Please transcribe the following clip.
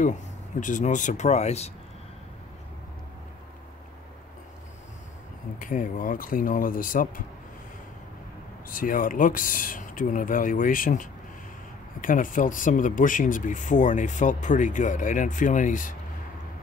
Which is no surprise. Okay, well, I'll clean all of this up, see how it looks, do an evaluation. I kind of felt some of the bushings before and they felt pretty good. I didn't feel any